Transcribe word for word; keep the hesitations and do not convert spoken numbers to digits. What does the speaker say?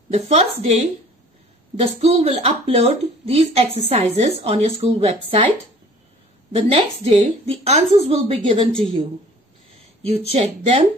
The first day, the school will upload these exercises on your school website. The next day, the answers will be given to you. You check them.